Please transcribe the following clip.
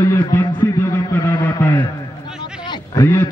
ये बंसी देवगम का नाम आता है। ये।